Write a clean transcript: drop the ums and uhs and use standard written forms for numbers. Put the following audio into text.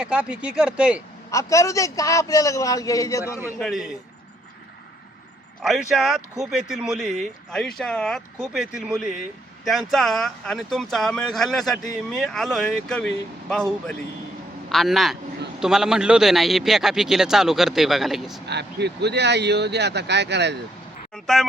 का फिकी करतय. करू दे, काय आपल्याला घ्यायच्या दोन. मंडळी, आयुष्यात खूप येतील मुली, आयुष्यात खूप येतील मुली, त्यांचा आणि तुमचा मेळ घालण्यासाठी मी आलोय कवी बाहुबली. अण्णा, तुम्हाला म्हटलं होतं ना, ही फेका फेकीला चालू करते बघा लगेच. फेकू दे, येऊ दे, आता काय करायचं? म्हणताय.